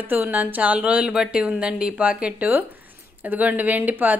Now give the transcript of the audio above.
ఉన్నాను, చాలా రోజులు బట్టి ఉందండి ఈ పాకెట్. అదిగోండి వెండి.